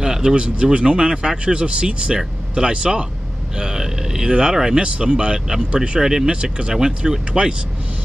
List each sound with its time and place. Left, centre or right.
0.0 s speech: centre
4.3 s speech: right
5.8 s speech: centre